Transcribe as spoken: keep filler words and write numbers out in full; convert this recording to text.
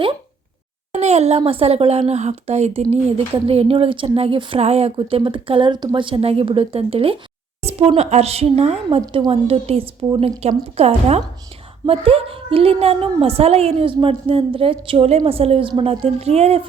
ಎಲ್ಲ ಮಸಾಲೆಗಳನ್ನು ಹಾಕ್ತಾ ಇದ್ದೀನಿ. ಎದಕ್ಕಂದರೆ ಎಣ್ಣೆ ಒಳಗೆ ಚೆನ್ನಾಗಿ ಫ್ರೈ ಆಗುತ್ತೆ ಮತ್ತು ಕಲರ್ ತುಂಬ ಚೆನ್ನಾಗಿ ಬಿಡುತ್ತೆ ಅಂತೇಳಿ. ಸ್ಪೂನ್ ಅರಿಶಿನ ಮತ್ತು ಒಂದು ಟೀ ಸ್ಪೂನ್ ಕೆಂಪು ಖಾರ. ಮತ್ತು ಇಲ್ಲಿ ನಾನು ಮಸಾಲೆ ಏನು ಯೂಸ್ ಮಾಡ್ತೀನಿ ಅಂದರೆ ಚೋಲೆ ಮಸಾಲೆ ಯೂಸ್ ಮಾಡತ್ತೀನಿ. ರಿಯಲಿ.